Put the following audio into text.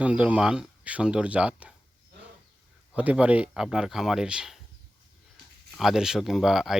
সুন্দর মান, সুন্দর জাত হতে পারে আপনার খামারের আদর্শ কিংবা।